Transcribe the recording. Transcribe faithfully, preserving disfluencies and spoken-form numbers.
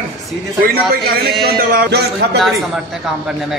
कोई ना कोई कारण है, क्यों दबाव, क्यों खा पकड़ी? समर्थ है काम करने में।